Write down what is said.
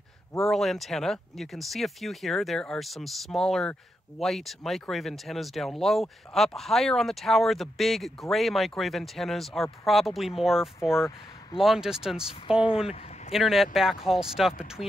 Rural antenna. You can see a few here. There are some smaller white microwave antennas down low. Up higher on the tower, the big gray microwave antennas are probably more for long distance phone, internet backhaul stuff between.